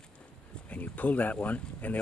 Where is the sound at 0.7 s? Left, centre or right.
Left.